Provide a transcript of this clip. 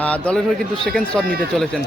দলের হয়ে কিন্তু সেকেন্ড শট নিতে চলেছেন।